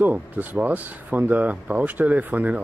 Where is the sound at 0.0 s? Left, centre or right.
Right.